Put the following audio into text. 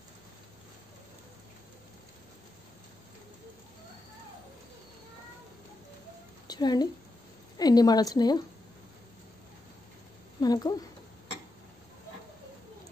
చూడండి ఎన్ని మోడల్స్ ఉన్నాయో మనకు.